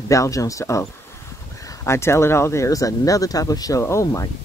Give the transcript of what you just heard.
Val Jones. Oh, I tell it all there. There's another type of show. Oh my